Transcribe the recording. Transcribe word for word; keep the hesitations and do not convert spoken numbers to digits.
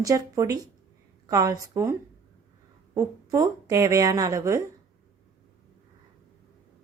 மஞ்சள் பொடி கால் ஸ்பூன், உப்பு தேவையான அளவு.